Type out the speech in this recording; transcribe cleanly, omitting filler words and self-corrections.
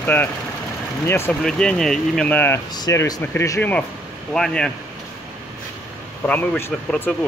Это несоблюдение именно сервисных режимов в плане промывочных процедур.